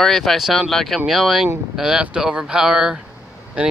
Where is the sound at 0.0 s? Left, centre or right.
Centre.